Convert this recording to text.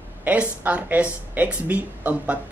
SRS XB4.